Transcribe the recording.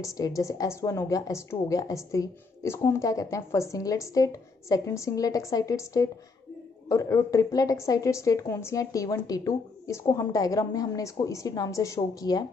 State, जैसे S1 हो गया, S2 हो गया, S3, इसको हम क्या कहते हैं, first singlet state, second singlet excited state. और triplet excited state कौन सी है, T1 T2। इसको हम डायग्राम में हमने इसको इसी नाम से शो किया है।